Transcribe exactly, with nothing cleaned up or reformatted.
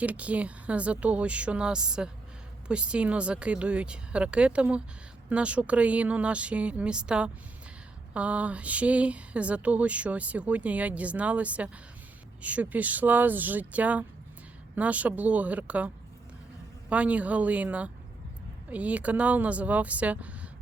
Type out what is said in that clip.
Тільки за того, що нас постійно закидують ракетами, нашу країну, наші міста, а ще й за того, що сьогодні я дізналася, що пішла з життя наша блогерка пані Галина. Її канал називався.